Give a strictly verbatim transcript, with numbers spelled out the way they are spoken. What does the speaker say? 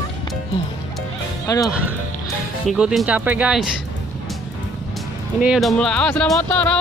Aduh, ngikutin capek guys. Ini udah mulai, awas ada motor, awas.